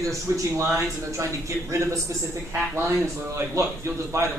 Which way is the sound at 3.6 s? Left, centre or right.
Right.